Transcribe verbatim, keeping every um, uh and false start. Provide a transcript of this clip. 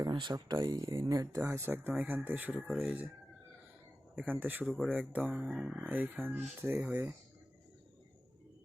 এখানে সবটাই নেট দেওয়া হয়েছে একদম এখান থেকে শুরু করে, এই যে এখান থেকে শুরু করে একদম এইখান থেকে হয়ে।